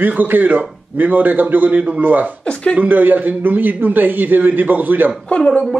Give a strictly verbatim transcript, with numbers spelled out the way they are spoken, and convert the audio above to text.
Wi ko kewi ɗo mbimi o de kam jogani ɗum luwas. Est ce que ɗum de o yaltini ɗum, ɗum tawi ite weddi bagasuji am. Kono waɗo.